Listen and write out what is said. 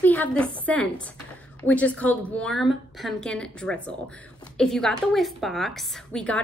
We have the scent, which is called Warm Pumpkin Drizzle. If you got the Whiff Box, we got